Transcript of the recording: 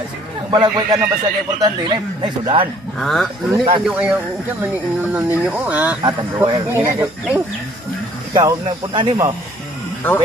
Ang balagway ka na basta kay importante, nay sudan. Ah, hindi inyo kayo unsa man ni inunan ninyo oh ah. Ah, tanduay. Ikaw nang punan nimo.